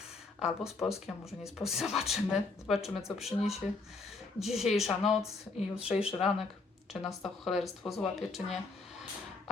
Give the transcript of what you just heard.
Albo z Polski, a może nie z Polski. Zobaczymy. Zobaczymy, co przyniesie dzisiejsza noc i jutrzejszy ranek. Czy nas to cholerstwo złapie, czy nie.